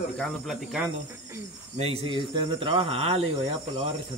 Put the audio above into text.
Platicando, platicando. Me dice, ¿y usted dónde trabaja? Ah, le digo, ya por la barra.